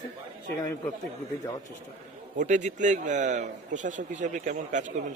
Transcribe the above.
সেখানে আমি প্রত্যেক বুথে যাওয়ার চেষ্টা করি। ভোটে জিতলে প্রশাসক হিসাবে কেমন কাজ করবেন?